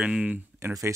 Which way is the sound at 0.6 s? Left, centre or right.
Right.